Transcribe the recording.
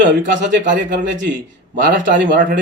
विकासाचे कार्य करण्याची महाराष्ट्र आणि मराठवाड्यात.